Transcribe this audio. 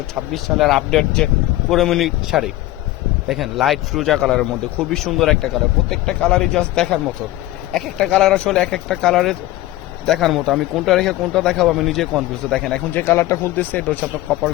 26 সালের আপডেট যে পরিমণি শাড়ি, দেখেন লাইট ফ্রুজা কালারের মধ্যে খুবই সুন্দর একটা কালার। প্রত্যেকটা কালারই জাস্ট দেখার মতো, এক একটা কালার আসলে এক একটা কালারের দেখার মতো। আমি কোনটা রেখে কোনটা দেখাবো আমি নিজে কনফিউজ। দেখেন এখন যে কালারটা খুলতেছে এটা হচ্ছে আপনার কপার।